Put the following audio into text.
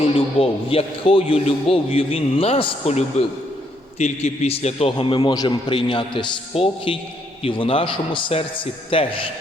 Любов, якою любов'ю Він нас полюбив, тільки після того ми можемо прийняти спокій і в нашому серці теж.